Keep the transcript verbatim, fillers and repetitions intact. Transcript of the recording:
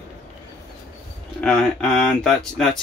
Uh, and that's, that's.